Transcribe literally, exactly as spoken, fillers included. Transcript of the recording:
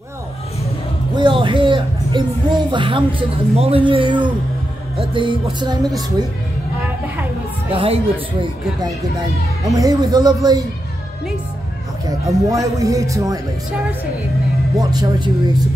Well, we are here in Wolverhampton and Molineux at the, what's the name of the suite? Uh, the Haywood Suite. The Haywood Suite, good name, good name. And we're here with the lovely Lisa. Okay, and why are we here tonight, Lisa? Charity evening. What charity are we supporting?